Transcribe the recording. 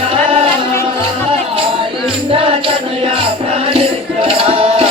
Indra Tanaya.